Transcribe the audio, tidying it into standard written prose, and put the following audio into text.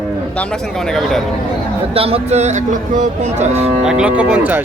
দাম রাখছেন কেমন এই গাভিটার? এর দাম হচ্ছে 1,50,000। 1,50,000।